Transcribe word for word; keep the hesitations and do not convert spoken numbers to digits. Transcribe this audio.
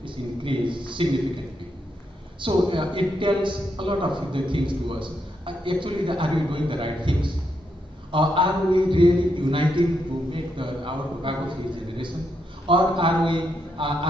It's increased significantly. So uh, it tells a lot of the things to us. Uh, actually, the, are we doing the right things? Or are we really uniting to make the, our tobacco-free generation? Or are we uh,